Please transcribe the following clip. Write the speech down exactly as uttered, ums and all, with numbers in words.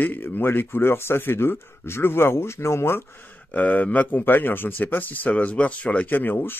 Moi, les couleurs, ça fait deux. Je le vois rouge, néanmoins, euh, ma compagne, alors je ne sais pas si ça va se voir sur la caméra.